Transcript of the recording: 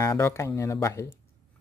Đo cạnh này là 7.